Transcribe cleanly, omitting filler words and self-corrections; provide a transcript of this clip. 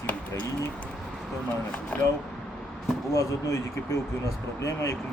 В Україні. Хто в мене купляв. Була з одною тільки пилкою у нас проблема, яку